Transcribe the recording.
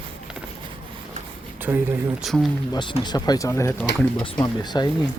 જઈ રહ્યો છું. બસની સફાઈ ચાલે છે તો ઘણી બસમાં બેસાય નહીં.